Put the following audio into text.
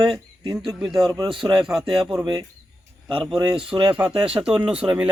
তিন তাকবীর দেওয়ার পরে সূরা ফাতিহা পড়বে, তারপরে সূরা ফাতিহার সাথে অন্য সূরা।